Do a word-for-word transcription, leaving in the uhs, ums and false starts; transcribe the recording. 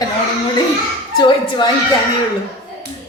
എന്നോടും കൂടി ചോദിച്ച് വാങ്ങിക്കാനേ ഉള്ളൂ.